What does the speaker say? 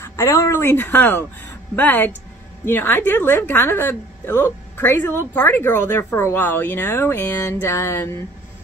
I don't really know. But, you know, I did live kind of a little crazy little party girl there for a while, you know, and